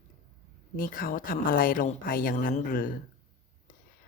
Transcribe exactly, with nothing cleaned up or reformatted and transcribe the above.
นี่เขาทำอะไรลงไปอย่างนั้นหรือ